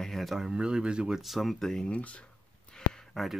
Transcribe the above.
Hands. I'm really busy with some things. I did.